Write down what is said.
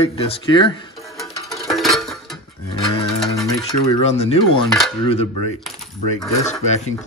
Brake disc here. And make sure we run the new one through the brake disc back in.